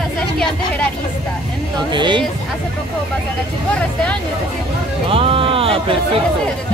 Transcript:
Es que antes era arista, entonces hace poco pasé a cachiporra este año. Ah, perfecto.